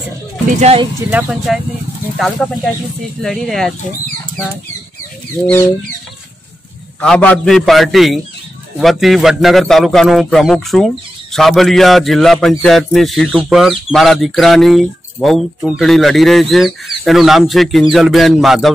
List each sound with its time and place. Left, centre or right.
0.6 s speech: right
1.1 s a man's voice: centre
7.0 s a man's voice: centre